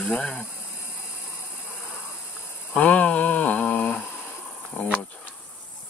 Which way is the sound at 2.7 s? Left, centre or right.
Left.